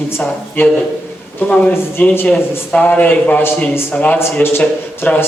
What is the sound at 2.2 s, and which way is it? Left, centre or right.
A man's voice, left.